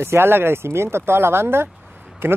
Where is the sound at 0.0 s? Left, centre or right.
Right.